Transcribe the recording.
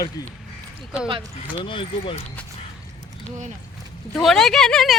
ধরে কেন?